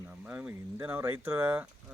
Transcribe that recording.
ನಮ್ಮ ಹಿಂದೆ ನಾವು ರೈತರ.